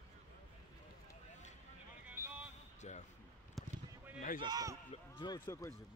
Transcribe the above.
Yeah. Mate, do you know what's so crazy?